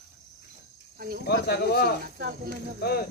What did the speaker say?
Or jaga o.